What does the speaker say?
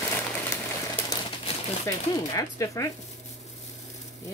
You'll say, that's different.